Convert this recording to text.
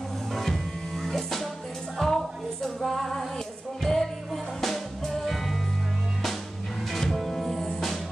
Yes, something's always awry. Yes, well, maybe when I'm good enough. Yeah.